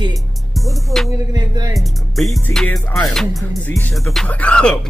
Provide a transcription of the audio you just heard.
What the fuck we looking at today? BTS Idol. See, shut the fuck up.